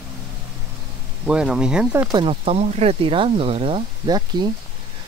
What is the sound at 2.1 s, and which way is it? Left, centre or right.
Speech, right.